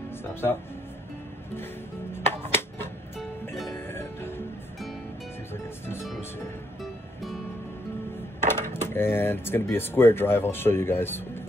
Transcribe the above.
Snaps out. And seems like it's two screws here. And it's gonna be a square drive. I'll show you guys.